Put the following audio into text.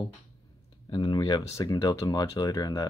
And then we have a sigma delta modulator, and that